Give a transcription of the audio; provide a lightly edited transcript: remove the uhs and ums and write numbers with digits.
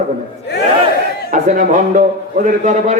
আছে না ভণ্ড? ওদের দরবারে।